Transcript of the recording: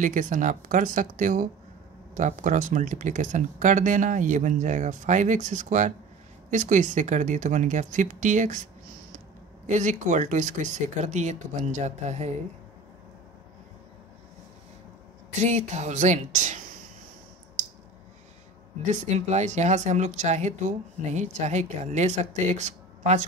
Multiplication आप कर सकते हो, तो आप क्रॉस मल्टीप्लिकेशन कर देना, ये बन जाएगा 5x square, इसको इससे कर दिए तो बन गया 50x is equal to, इसको इससे कर दिए तो बन जाता है 3000। This implies, यहाँ से हम लोग चाहे तो नहीं चाहे क्या ले सकते, x 5।